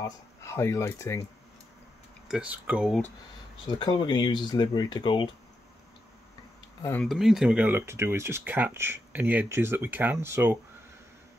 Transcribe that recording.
Highlighting this gold. So the colour we're going to use is Liberator Gold. And the main thing we're going to look to do is just catch any edges that we can. So